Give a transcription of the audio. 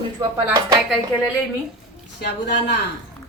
पप्पाला आज काय काय केलेलं आहे मी? साबुदाणा.